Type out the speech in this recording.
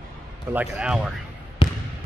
For like an hour.